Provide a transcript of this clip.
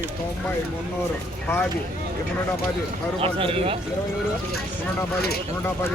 90, 310, 310, 10 రూపాయలు, 20, 310, 310.